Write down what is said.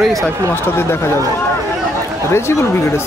এই সাইফুল মাস্টারদের দেখা যাবে। রেজিবুল ব্রিগেডের।